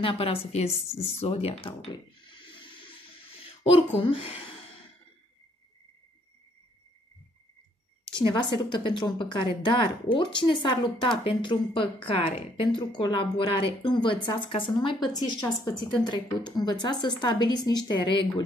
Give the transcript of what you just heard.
Neapărat să fie zodia Taurului. Oricum, cineva se luptă pentru o împăcare, dar oricine s-ar lupta pentru împăcare, pentru colaborare, învățați, ca să nu mai pățiți ce ați pățit în trecut, învățați să stabiliți niște reguli.